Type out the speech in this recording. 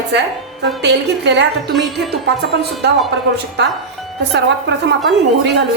तर तेल घेतलेलं आहे. आता तुम्ही इथे तुपाचा पण सुद्धा वापर करू शकता. तर सर्वात प्रथम आपण मोहरी घालूया.